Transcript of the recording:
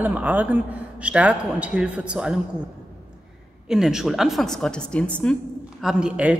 Allem Argen, Stärke und Hilfe zu allem Guten. In den Schulanfangsgottesdiensten haben die Eltern